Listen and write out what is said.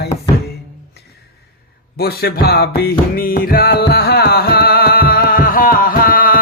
বসে ভাবি নিরালা।